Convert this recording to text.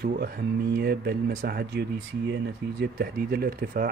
ذو أهمية بالمساحة الجيوديسية نتيجة تحديد الارتفاع.